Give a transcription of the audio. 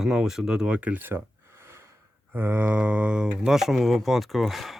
Загнав сюди два кільця. В нашому випадку.